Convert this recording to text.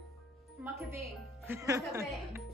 Mukbang. Mukbang.